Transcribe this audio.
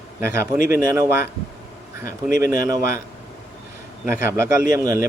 นะครับพวกนี้เป็นเนื้อนวะ ฮะพวกนี้เป็นเนื้อนวะ นะครับแล้วก็เลี่ยมเงินเรียบ